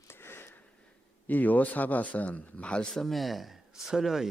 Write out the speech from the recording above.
이 여호사밧은 말씀에 서려.